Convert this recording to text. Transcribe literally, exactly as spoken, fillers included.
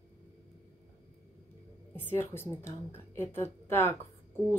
И сверху сметанка. Это так вкусно.